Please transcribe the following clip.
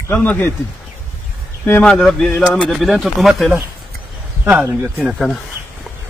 Galma keetti. Mee maali rabbi ilaalama jabbileen tun dhumatte ilaal. Maali biyyattiin akkana.